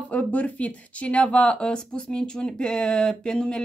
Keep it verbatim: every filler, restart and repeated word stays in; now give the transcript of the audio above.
Bârfit, cine v-a spus minciuni pe, pe numele.